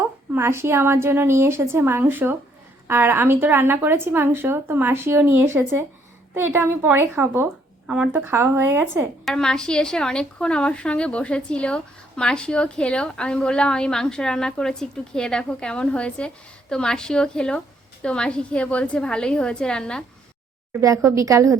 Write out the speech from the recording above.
মাসি আমার জন্য নিয়ে এসেছে মাংস, আর আমি তো রান্না করেছি মাংস, তো মাসিও নিয়ে এসেছে। তো এটা আমি পরে খাবো, আমার তো খাওয়া হয়ে গেছে। আর মাসি এসে অনেকক্ষণ আমার সঙ্গে বসেছিল, মাসিও খেলো। আমি বললাম আমি মাংস রান্না করেছি, একটু খেয়ে দেখো কেমন হয়েছে। তো মাসিও খেলো, তো মাসি খেয়ে বলছে ভালোই হয়েছে রান্না। দেখো বিকাল।